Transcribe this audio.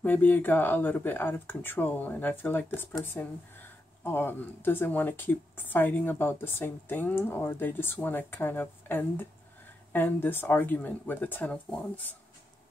Maybe it got a little bit out of control, and I feel like this person doesn't want to keep fighting about the same thing, or they just want to kind of end this argument with the Ten of Wands.